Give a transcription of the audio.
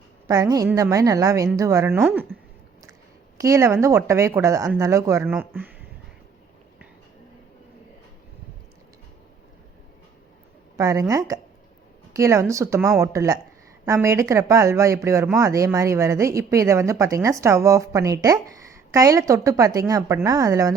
பாருங்கள், இந்த மாதிரி நல்லா வெந்து வரணும். கீழே வந்து ஒட்டவே கூடாது, அந்த அளவுக்கு வரணும். பாருங்கள், கீழே வந்து சுத்தமாக ஒட்டலை. நம்ம எடுக்கிறப்ப அல்வா எப்படி வருமோ அதே மாதிரி வருது. இப்போ இதை வந்து பார்த்திங்கன்னா ஸ்டவ் ஆஃப் பண்ணிவிட்டு கையில் தொட்டு பார்த்திங்க அப்படின்னா அதில் வந்து